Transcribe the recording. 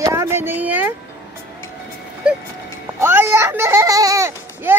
यहाँ में नहीं है। और यहाँ में है। ये।